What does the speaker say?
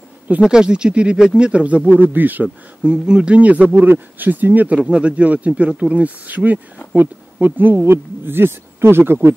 То есть на каждые 4-5 метров заборы дышат. Ну, длине забора 6 метров надо делать температурные швы. Вот здесь тоже какой-то.